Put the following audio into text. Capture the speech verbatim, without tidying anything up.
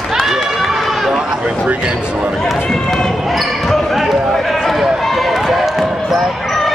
Yeah. Played three games is a lot of games. Yeah, I can see that. Come on, Zach. Come on, Zach.